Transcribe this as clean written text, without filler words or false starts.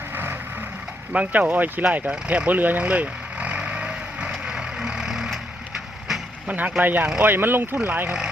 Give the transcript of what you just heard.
บางเจ้าอ้อยขี้ไล่ก็แทบบ่เหลือหยังเลย มันหักหลายอย่างอ้อยมันลงทุนหลายครับ